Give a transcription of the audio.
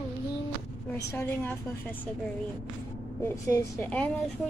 We're starting off with a submarine. This is the Anna.